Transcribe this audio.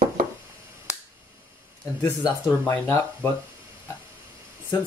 And this is after my nap, but since